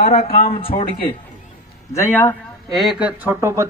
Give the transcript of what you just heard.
सारा काम छोड़ के जया एक छोटो।